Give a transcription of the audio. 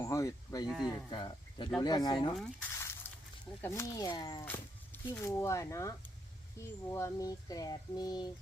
เฮาเฮ็ดไว้จังซี่ก็จะดูแลง่ายเนาะ แล้วก็มี ขี้วัวเนาะ ขี้วัวมีแกลบมี